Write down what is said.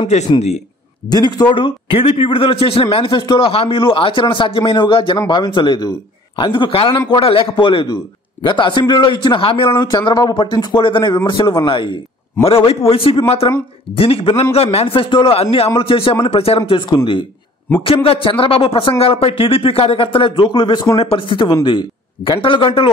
చేసింది. దీనికి తోడు టీడీపీ విడుదల చేసిన మేనిఫెస్టోలో హామీలు ఆచరణ సాధ్యమైనవిగా జనం భావించలేదు. అందుకు కారణం కూడా లేకపోలేదు. గత అసెంబ్లీలో ఇచ్చిన హామీలను చంద్రబాబు పట్టించుకోలేదనే విమర్శలు ఉన్నాయి. మరోవైపు వైసీపీ మాత్రం దీనికి భిన్నంగా మేనిఫెస్టోలో అన్ని అమలు చేశామని ప్రచారం చేసుకుంది. ముఖ్యంగా చంద్రబాబు ప్రసంగాలపై టీడీపీ కార్యకర్తలే జోకులు వేసుకునే పరిస్థితి ఉంది. గంటలు గంటలు.